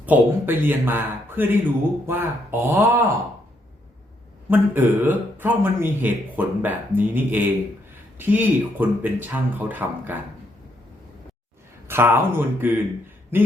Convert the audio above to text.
ผมไปเรียนมาเพื่อได้รู้ว่า อ๋อ มันเอ๋อเพราะมันมีเหตุผลแบบนี้นี่เอง ที่คนเป็นช่างเขาทำกัน ขาวนวลกลืนนี่